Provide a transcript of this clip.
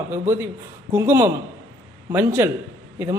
விபூதி, குங்குமம், மஞ்சள், இது.